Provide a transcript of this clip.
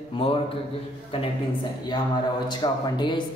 मोर connecting है, यह हमारा हो चुका ओपन, ठीक है।